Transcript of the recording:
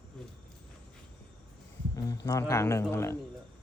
นอนข้างหนึ่งหั้นแหละ นอนนี่แหละ